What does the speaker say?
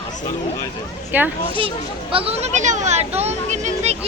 Gel. Şey, balonu bile var. Doğum gününde.